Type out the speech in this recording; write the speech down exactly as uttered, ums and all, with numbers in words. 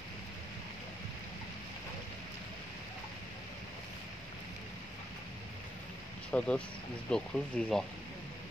Çadır yüz dokuz yüz on.